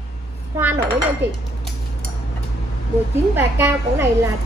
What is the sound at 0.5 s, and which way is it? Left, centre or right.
Speech, centre.